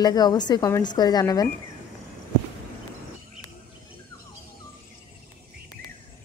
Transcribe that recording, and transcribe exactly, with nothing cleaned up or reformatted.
লাগে অবশ্যই কমেন্টস করে জানাবেন।